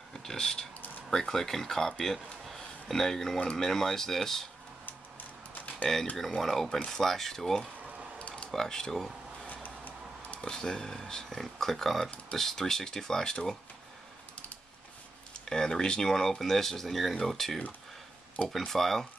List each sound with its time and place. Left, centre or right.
0.1 s speech: centre
2.4 s a sound: centre
3.5 s speech: centre
5.9 s speech: centre
9.5 s a sound: left
10.5 s speech: centre
15.3 s speech: centre
18.7 s speech: centre